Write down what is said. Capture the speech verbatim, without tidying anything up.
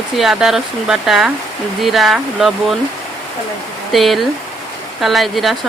আদা রসুন বাটা, জিরা, লবণ, তেল, কালাই জিরা সব।